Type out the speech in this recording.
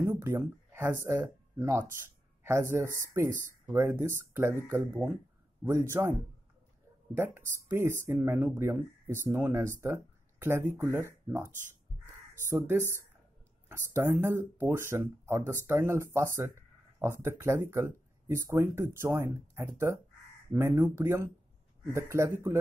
Manubrium has a notch, has a space where this clavicle bone will join. That space in manubrium is known as the clavicular notch. So this sternal portion or the sternal facet of the clavicle is going to join at the manubrium, the clavicular.